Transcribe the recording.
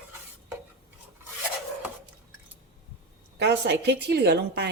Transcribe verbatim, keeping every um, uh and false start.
ก็ใส่พริกที่เหลือลงไป